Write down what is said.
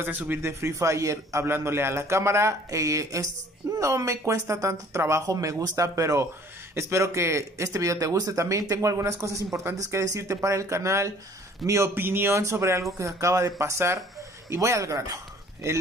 De subir de Free Fire hablándole a la cámara, no me cuesta tanto trabajo, me gusta, pero espero que este video te guste. También tengo algunas cosas importantes que decirte para el canal, mi opinión sobre algo que acaba de pasar, y voy al grano.